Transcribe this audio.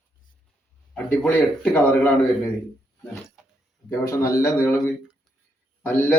അടിപൊളി 8 കളറുകളാണ് വരുന്നത്. അത്യാവശ്യം നല്ല നീളം, നല്ല.